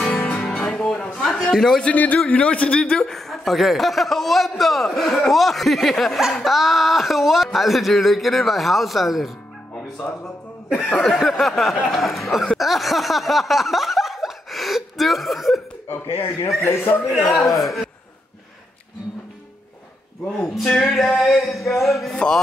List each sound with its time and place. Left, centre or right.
0.0 s music: centre
1.2 s speech: centre
1.9 s a man's voice: left
3.0 s a man's voice: centre
10.9 s speech: centre
11.1 s a man's voice: centre
12.5 s a sound: centre
16.6 s a man's voice: left
17.0 s a man's voice: centre
20.6 s a man's voice: centre
22.1 s speech: centre